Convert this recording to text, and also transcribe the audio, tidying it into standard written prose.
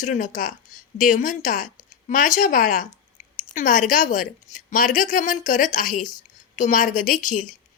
नका. देव म्हणतात, माझ्या बाळा, मार्गावर मार्गक्रमण करत आहेस, तो मार्ग देखील.